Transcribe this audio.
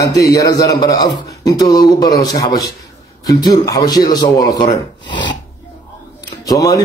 Ante yara zaran bara af intooda ugu baran iska Xabash, culture Xabashay la soo wada koreen Soomaali.